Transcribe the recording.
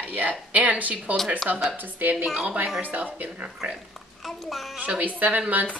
Yet. And she pulled herself up to standing all by herself in her crib. She'll be 7 months.